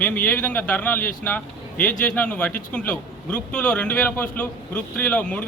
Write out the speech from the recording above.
మేము ఏ విధంగా ధర్నాలు చేసినా ఏది చేసినా నువ్వు పట్టించుకుంటలేవు. గ్రూప్ 2లో 2000 పోస్టులు, గ్రూప్ 3లో 3000.